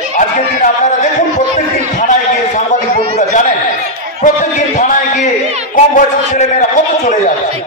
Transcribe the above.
আজকের দিন আপনারা দেখুন, প্রত্যেকদিন থানায় গিয়ে, সাংবাদিক বন্ধুরা জানেন, প্রত্যেকদিন থানায় গিয়ে কম বয়সের ছেলেমেয়েরা কত চলে যাচ্ছে।